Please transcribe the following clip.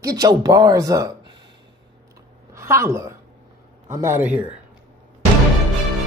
Get your bars up. Holla. I'm out of here.